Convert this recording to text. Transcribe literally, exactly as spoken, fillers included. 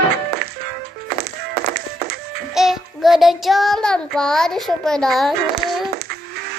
Eh, gak ada jalan, Pak, di sepedanya.